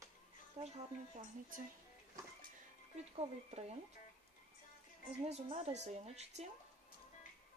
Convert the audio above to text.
Теж гарно тягнеться. Квітковий принт. Знизу на резиночці.